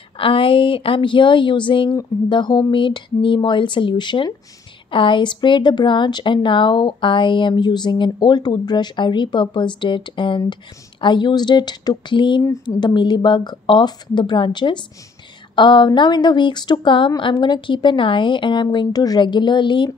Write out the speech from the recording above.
I am here using the homemade neem oil solution. I sprayed the branch and now I am using an old toothbrush. I repurposed it and I used it to clean the mealybug off the branches. Now in the weeks to come, I'm going to keep an eye and I'm going to regularly